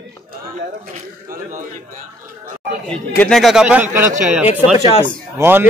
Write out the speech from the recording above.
कितने का कप है? 150।